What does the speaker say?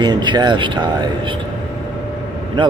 Being chastised. You know,